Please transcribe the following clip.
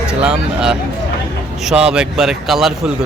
ছিলাম সব একবারে কালারফুল।